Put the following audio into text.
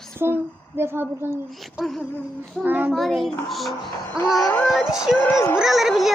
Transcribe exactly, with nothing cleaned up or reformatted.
Son defa buradan Son defa değilmiş. Aa, düşüyoruz. Buraları biliyorum.